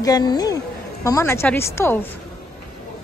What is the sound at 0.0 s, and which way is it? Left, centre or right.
A woman's voice, centre.